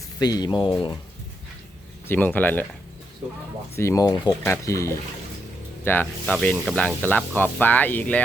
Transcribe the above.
4 โมง 4 โมงเท่าไหร่เลย 4 โมง 6 นาที จ้ะตะเวนกำลังจะลับขอบฟ้าอีกแล้ว